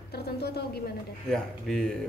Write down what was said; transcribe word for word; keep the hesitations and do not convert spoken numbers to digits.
Tertentu atau gimana, Dan? Ya, di.